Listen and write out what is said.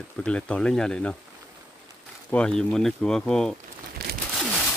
ပကလဲၤတီၤလၢညါဒံးနီၤ. ပှၤယမိၢ်န့ၢ်ကုဝဲခိၣ်